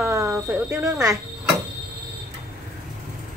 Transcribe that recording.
Phễu tiếp nước này.